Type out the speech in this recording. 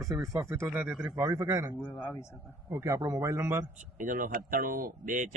વિશ્વાસ 77 33 વાવી શકાય ને? વાવી શકાય. ઓકે, આપણો મોબાઈલ નંબર? એનો 97 2.